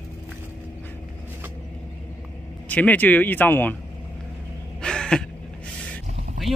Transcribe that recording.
前面就有一张网。朋友。